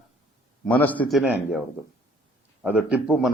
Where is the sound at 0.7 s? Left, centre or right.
Centre.